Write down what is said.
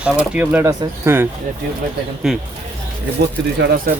তারপর টিউবলাইট আছে। এটা টিউবলাইট দেখেন। এটা 32 ওয়াট আছে।